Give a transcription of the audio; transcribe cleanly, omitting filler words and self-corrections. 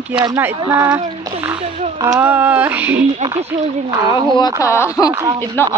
किया ना इतना। हुआ था। इतना।